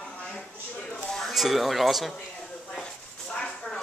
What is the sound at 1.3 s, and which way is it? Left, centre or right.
Speech, centre.